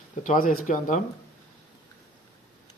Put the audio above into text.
Te tu aze hesipkandam.